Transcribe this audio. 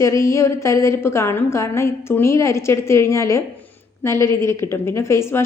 ചെറിയ ഒരു തരിതരിപ്പ് കാണും, കാരണം ഈ തുണിയിൽ അരിച്ചെടുത്ത് കഴിഞ്ഞാൽ നല്ല രീതിയിൽ കിട്ടും. പിന്നെ ഫേസ് വാഷ്.